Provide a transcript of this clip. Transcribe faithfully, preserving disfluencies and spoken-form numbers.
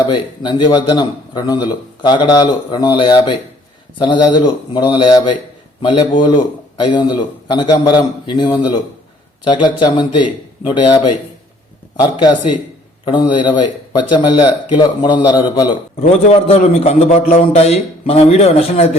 యాభై, నందివర్ధనం రెండు వందలు, కాకడాలు రెండు వందల యాభై, సన్నజాజులు మూడు వందల యాభై, మల్లెపూలు ఐదు వందలు, కనకాంబరం ఎనిమిది వందలు, చాక్లెట్ చామంతి నూట యాభై, ఆర్కాసి రెండు వందల ఇరవై, పచ్చమల్లె కిలో మూడు వందల అరవై రూపాయలు. రోజువారీ ధరలు మీకు అందుబాటులో ఉంటాయి. మన వీడియో నచ్చినట్లయితే.